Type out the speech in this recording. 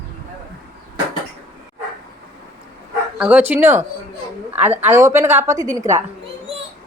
అగో చిన్ను, అది ఓపెన్ కాకపోతే దీనికి రా.